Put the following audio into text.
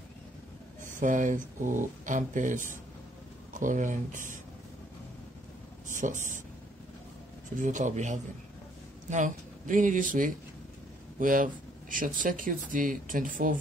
50 amperes current source. So this is what I'll be having. Now, doing it this way, we have short circuit the 24